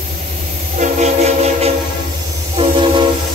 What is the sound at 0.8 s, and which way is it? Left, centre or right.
Train, right.